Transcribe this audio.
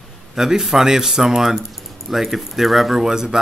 That'd be funny if someone, like if there ever was a